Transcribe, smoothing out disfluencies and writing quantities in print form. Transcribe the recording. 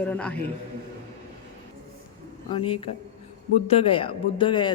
आहे. आणि एक बुद्धगया. बुद्धगया.